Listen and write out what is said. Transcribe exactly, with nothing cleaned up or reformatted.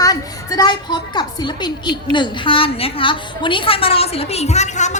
านจะได้พบกับศิลปินอีกหนึ่งท่านนะคะ วันนี้ใครมารอศิลปินอีกท่านคะมา